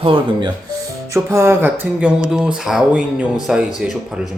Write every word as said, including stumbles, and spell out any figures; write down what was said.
파월 벽면. 소파 같은 경우도 사, 오인용 사이즈의 소파를 좀.